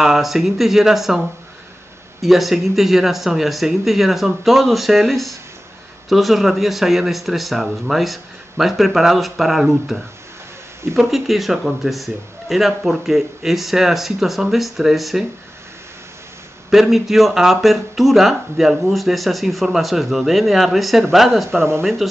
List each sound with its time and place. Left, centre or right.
0.0 s speech: centre
2.2 s speech: centre
16.7 s speech: centre
21.5 s speech: right